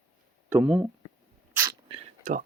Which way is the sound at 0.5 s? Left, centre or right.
Centre.